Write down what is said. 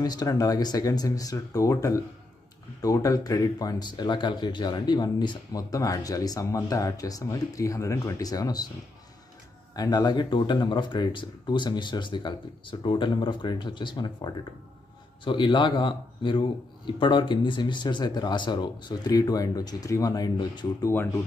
Semester and అలాగే second semester total credit points ఎలా calculate చేయాలంటే ఇవన్నీ మొత్తం యాడ్ చేయాలి. ఈ సమ్ అంతా యాడ్ చేస్తే మనకి 327 వస్తుంది. అండ్ అలాగే total number of credits 2 సెమిస్టర్స్ది కలిపి, so total number of credits వచ్చేసి మనకి 42. సో ఇలాగా మీరు ఇప్పటివరకు ఎన్ని సెమిస్టర్స్ అయితే రాసారో, సో 3-2 అయి ఉండొచ్చు, 3-1 అయి ఉండొచ్చు, 2-1, 2.